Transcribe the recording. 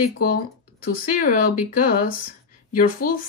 Equal to 0 because your full